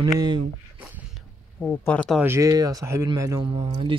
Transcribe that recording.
و partager يا صاحبي المعلومة. اللي.